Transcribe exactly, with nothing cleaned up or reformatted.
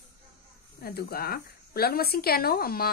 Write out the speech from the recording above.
ꯑꯗꯨꯒ ꯄꯨꯂꯞ ꯃꯁꯤꯡ ꯀꯌꯥꯅꯣ? ꯑꯃ।